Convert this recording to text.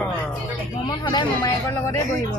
মমন সদায় মোমায়েকৰ লগতে বহিব।